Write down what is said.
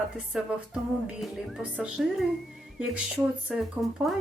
В автомобілі пасажири, якщо це компанія.